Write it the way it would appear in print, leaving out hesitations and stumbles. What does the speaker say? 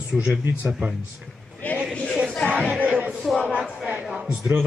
Służebnica Pańska. Niech mi się stanie według słowa Twego. Zdrowa.